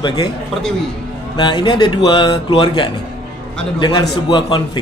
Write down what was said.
Sebagai Pertiwi. Nah, ini ada dua keluarga nih. Ada dua keluarga. dengan Sebuah konflik.